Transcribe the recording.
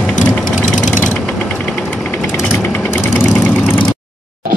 (no speech)